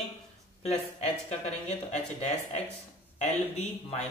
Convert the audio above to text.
Plus h का करेंगे तो h dash x L B।